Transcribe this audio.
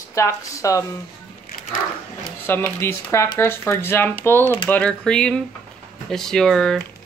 Stack some of these crackers. For example, buttercream is your